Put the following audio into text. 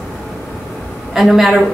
And no matter